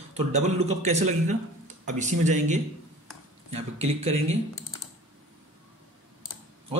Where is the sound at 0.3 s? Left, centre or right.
Centre.